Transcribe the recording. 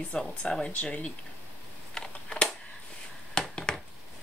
Les autres, ça va être joli.